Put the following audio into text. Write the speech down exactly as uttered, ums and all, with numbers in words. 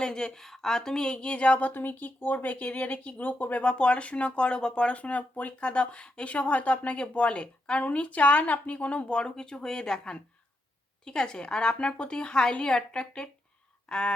যে তুমি এগিয়ে যাও বা তুমি কি করবে, কেরিয়ারে কি গ্রো করবে, বা পড়াশোনা করো বা পড়াশোনার পরীক্ষা দাও, এইসব হয়তো আপনাকে বলে, কারণ উনি চান আপনি কোনো বড় কিছু হয়ে দেখান, ঠিক আছে? আর আপনার প্রতি হাইলি অ্যাট্রাক্টেড।